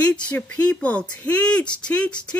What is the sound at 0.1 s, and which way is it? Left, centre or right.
Speech, centre.